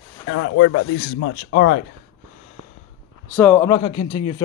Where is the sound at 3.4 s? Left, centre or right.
Centre.